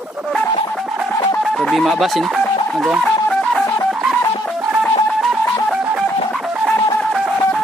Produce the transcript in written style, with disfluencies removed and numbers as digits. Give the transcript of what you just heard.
Hobi Mak Bas ini, Agong.